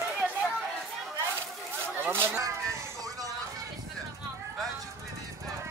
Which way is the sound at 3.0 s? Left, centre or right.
Right.